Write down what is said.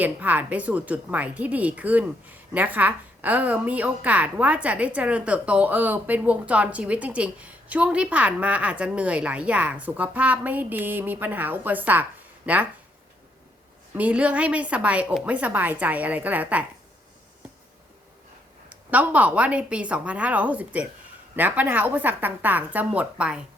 ยนผ่านไปสู่จุดใหม่ที่ดีขึ้นนะคะมีโอกาสว่าจะได้เจริญเติบโตเป็นวงจรชีวิตจริงๆ ช่วงที่ผ่านมาอาจจะเหนื่อยหลายอย่าง สุขภาพไม่ดี มีปัญหาอุปสรรคนะ มีเรื่องให้ไม่สบายอกไม่สบายใจอะไรก็แล้วแต่ ต้องบอกว่าในปี 2567 นะปัญหาอุปสรรคต่างๆ จะหมดไป